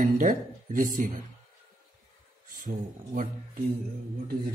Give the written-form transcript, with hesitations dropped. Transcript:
Sender receiver. So what is